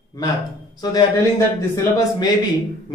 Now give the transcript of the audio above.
Math. So they are telling that the syllabus may be